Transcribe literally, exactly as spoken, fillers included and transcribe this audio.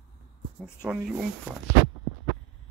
Muss doch nicht umfallen.